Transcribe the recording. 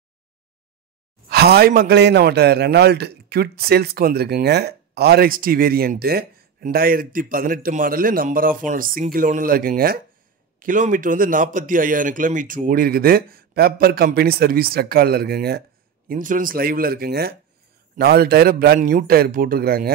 Hi மக்களே, நம்மகிட்ட Reynold Kwid சேல்ஸ்க்கு வந்திருக்குங்க. RXT variant, 2018 model, number of owner single ஓனரில் இருக்குங்க. கிலோமீட்டர் வந்து 45,000 கிலோமீட்டர் ஓடி இருக்குது. Paper company service ரெக்கார்டில் இருக்குங்க. இன்சூரன்ஸ் லைவில் இருக்குங்க. நாலு tyre brand new tyre போட்டிருக்கிறாங்க.